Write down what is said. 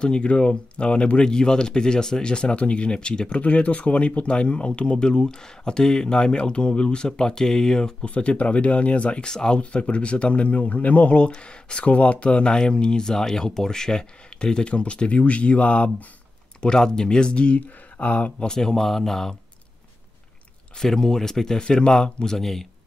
To nikdo nebude dívat, respektive, že se na to nikdy nepřijde, protože je to schovaný pod nájmem automobilů a ty nájmy automobilů se platí v podstatě pravidelně za x aut, tak proč by se tam nemohlo schovat nájemný za jeho Porsche, který teď prostě využívá, pořád v něm jezdí a vlastně ho má na firmu, respektive firma mu za něj.